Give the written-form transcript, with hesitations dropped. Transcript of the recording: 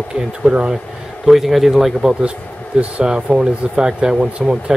and Twitter on it. The only thing I didn't like about this phone is the fact that when someone